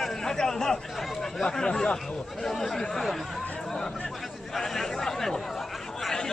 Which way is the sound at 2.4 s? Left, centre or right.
Centre.